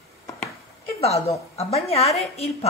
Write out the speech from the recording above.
E vado a bagnare il